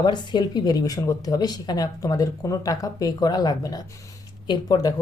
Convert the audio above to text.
আবার selfie verification করতে হবে, সেখানে তোমাদের কোনো টাকা পে করা লাগবে না। এরপর দেখো।